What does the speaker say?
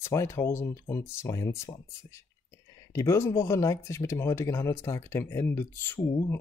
2022. Die Börsenwoche neigt sich mit dem heutigen Handelstag dem Ende zu.